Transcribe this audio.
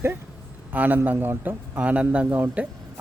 ఆనందంగా ఉంటాం, ఆనందంగా ఉంటే.